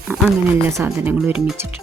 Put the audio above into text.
അങ്ങനെ എല്ലാ സാധനങ്ങളും ഒരുമിച്ചിട്ട്.